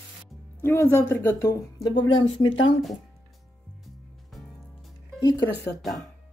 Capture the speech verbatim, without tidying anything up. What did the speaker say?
И вот завтрак готов. Добавляем сметанку. И красота.